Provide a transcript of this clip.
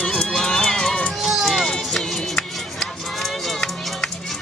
Wow, Billie Jean, not my love.